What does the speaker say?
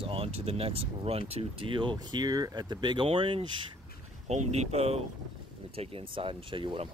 On to the next run to deal here at the Big Orange Home Depot. I'm gonna take you inside and show you what I'm